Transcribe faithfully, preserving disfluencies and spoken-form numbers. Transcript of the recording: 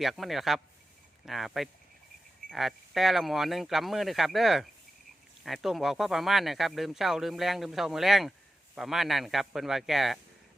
ปียกมันนี่แหละครับ อ่าไป อ่าแต่ละหมอหนึ่งกำมือนะครับเด้อ อ่าต้มออกพอประมาณนะครับดื่มเช้าดื่มแรงดื่มเช้ามือแรงประมาณนั้นครับเพิ่นว่าแก้